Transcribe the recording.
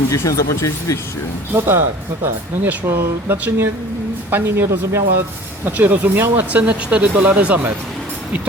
50, zapłaciłeś 200. No tak, no tak. No nie szło, znaczy nie, pani nie rozumiała, znaczy rozumiała cenę 4 dolary za metr. I to